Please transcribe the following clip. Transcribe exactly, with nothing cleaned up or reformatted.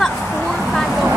Four or five.